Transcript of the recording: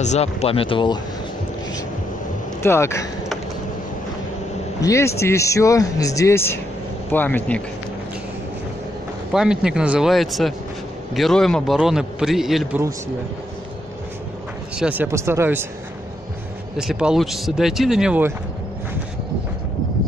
Запамятовал. Так. Есть еще здесь памятник. Памятник называется Героям обороны Приэльбрусья. Сейчас я постараюсь, если получится, дойти до него.